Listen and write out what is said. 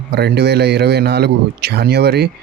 2024 జనవరి.